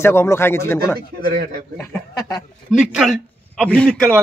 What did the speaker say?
को हम लोग खाएंगे चिकन को ना। निकल अभी निकल।